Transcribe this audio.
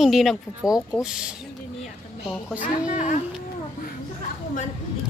Hindi nagpo-focus. Focus na.